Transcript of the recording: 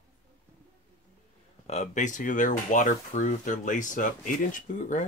Basically, they're waterproof. They're lace-up, 8-inch boot, right?